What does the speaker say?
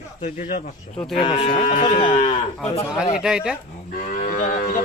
34,500। 34,500 না? সরি, হ্যাঁ। আচ্ছা, আর এটা এটা? এটা।